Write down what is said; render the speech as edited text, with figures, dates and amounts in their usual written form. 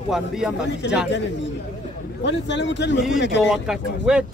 Kuambia mavijana, hii ndio wakati wetu.